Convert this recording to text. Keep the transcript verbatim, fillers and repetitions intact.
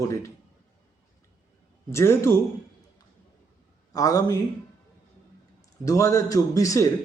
এটি। যেহেতু আগামী দু হাজার চব্বিশের।